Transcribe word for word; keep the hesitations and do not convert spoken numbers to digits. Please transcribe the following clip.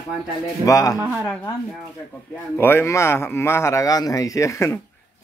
Va. Más haragán. Hoy más, más haraganes hicieron.